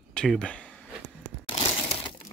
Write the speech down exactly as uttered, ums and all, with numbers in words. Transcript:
Tube.